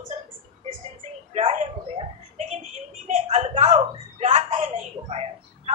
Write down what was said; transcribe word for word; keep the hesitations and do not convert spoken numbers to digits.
Distancing ग्राह्य हो गया, लेकिन हिंदी में अलगाव ग्राह्य नहीं हो पाया।